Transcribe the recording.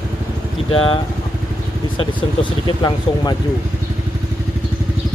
Tidak bisa disentuh sedikit langsung maju.